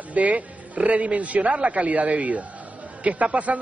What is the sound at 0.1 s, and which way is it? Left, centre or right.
A man's voice, right.